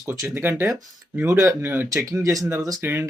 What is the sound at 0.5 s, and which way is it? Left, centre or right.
Speech, right.